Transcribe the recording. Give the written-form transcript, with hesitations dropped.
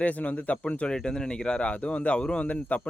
வந்து தப்புன்னு சொல்லிட்டு வந்து நினைக்கிறாரு. அதுவும் வந்து அவரும் வந்து தப்பு.